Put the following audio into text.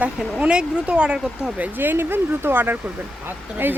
দেখেন, অনেক দ্রুত অর্ডার করতে হবে, যেই নেবেন দ্রুত অর্ডার করবেন। এই।